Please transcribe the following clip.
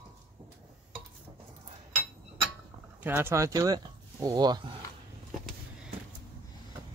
Can I try to do it? Or...